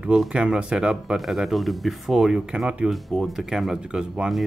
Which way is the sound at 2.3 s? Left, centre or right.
Centre.